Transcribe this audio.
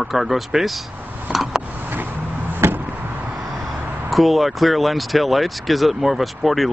Cargo space. Cool clear lens tail lights, gives it more of a sporty